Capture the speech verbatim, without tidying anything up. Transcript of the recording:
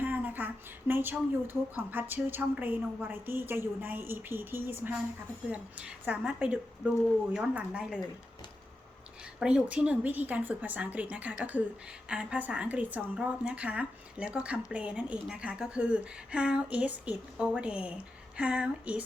นะคะ ในช่อง YouTube ของพัดชื่อช่อง Reno Variety จะอยู่ใน E P ที่ ยี่สิบห้า นะคะเพื่อนๆ สามารถไปดูดูย้อนหลังได้เลย ประโยคที่ หนึ่ง วิธีการฝึกภาษาอังกฤษนะคะก็คืออ่านภาษาอังกฤษ สอง รอบนะคะ แล้วก็คำแปลนั่นเองนะคะก็คือ How is it over there? How is